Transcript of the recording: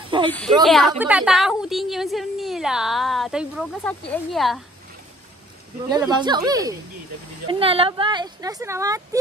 Eh, aku tak tahu tinggi macam ni lah. Tapi Broga sakit lagi lah. Dah lah bangun. Penat lah, Bat. Rasa nak mati.